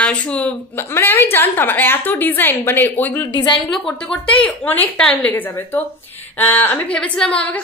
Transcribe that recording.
মানে আমি জানতাম আর এত ডিজাইন, মানে ওইগুলো ডিজাইনগুলো করতে করতেই অনেক টাইম লেগে যাবে। তো আমি ভেবেছিলাম ও আমাকে